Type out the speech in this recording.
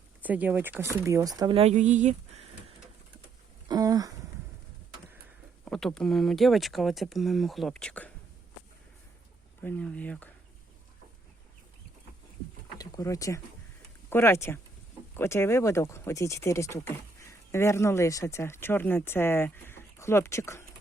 Це дівчинка, собі оставляю її. О. Ото, по-моєму, дівчинка, оце, по-моєму, хлопчик. Поняли як? То, коротше, оцей виводок, оці чотири штуки, навірно, лишаться. Чорне — це хлопчик.